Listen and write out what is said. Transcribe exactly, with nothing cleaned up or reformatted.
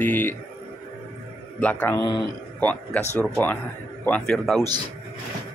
Di belakang Gasur Koah, Koah Firdaus.